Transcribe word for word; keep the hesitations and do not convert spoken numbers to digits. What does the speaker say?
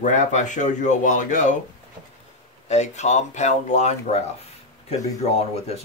Graph I showed you a while ago, a compound line graph could be drawn with this.